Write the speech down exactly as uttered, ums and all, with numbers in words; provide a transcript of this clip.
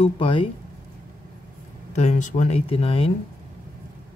two pi times one eighty-nine.